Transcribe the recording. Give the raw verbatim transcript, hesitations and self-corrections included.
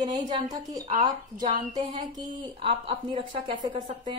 नहीं जानता कि आप जानते हैं कि आप अपनी रक्षा कैसे कर सकते हैं।